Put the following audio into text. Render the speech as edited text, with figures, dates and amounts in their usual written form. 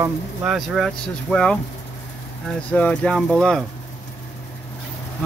Lazarettes as well as down below.